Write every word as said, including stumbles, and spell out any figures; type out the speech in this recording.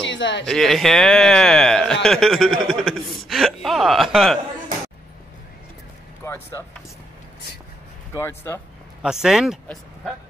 She's a, she's Yeah. Ah. Guard stuff. Guard stuff. Ascend. Huh?